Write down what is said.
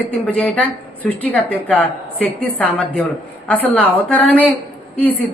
పరిగెత్తింపజేయటం సృష్టికర్త యొక్క శక్తి సామర్థ్యములు. అసలు నా అవతరణమే ఈ.